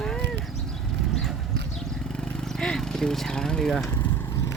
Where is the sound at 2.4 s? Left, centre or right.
Centre.